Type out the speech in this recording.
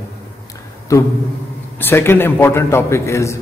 तो second important topic is